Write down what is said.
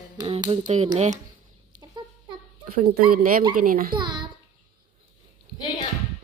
เพิ่งตื่นเด้ เพิ่งตื่นเด้เมื่อกี้นี่นะ เพลงอ่ะ